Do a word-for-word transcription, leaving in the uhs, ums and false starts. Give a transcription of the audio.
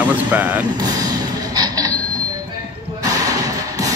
That was bad.